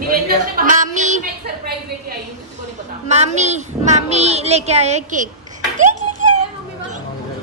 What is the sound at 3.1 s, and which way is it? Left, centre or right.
A child's voice, right.